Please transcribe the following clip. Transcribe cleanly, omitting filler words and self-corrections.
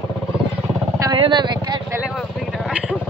A mí no me cae el teléfono, fui grabar.